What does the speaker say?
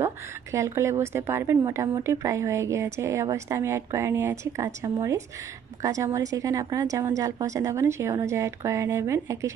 খেয়াল করলে বুঝতে পারবেন মোটামুটি প্রায় হয়ে গিয়েছে। এই অবস্থায় আমি অ্যাড করে নিয়েছি কাঁচামরিচ। কাঁচামরিচ এখানে আপনারা যেমন জাল পছন্দ করেন সেই অনুযায়ী অ্যাড করে নেবেন। একই।